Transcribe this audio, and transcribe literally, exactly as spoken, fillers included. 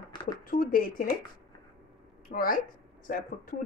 Put two dates in it. All right, so I put two.